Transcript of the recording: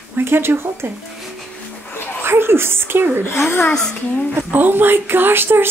Why can't you hold it? Why are you scared? I'm not scared. Oh my gosh, they're